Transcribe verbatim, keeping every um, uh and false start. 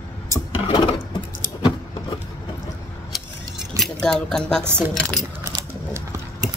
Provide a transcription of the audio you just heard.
Kita gaulkan bakso ni dulu.